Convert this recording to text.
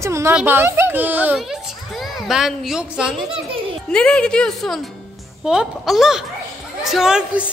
Bunlar baskı. Ben yok zannetmiyorum. Nereye gidiyorsun? Hop Allah! Çarpış.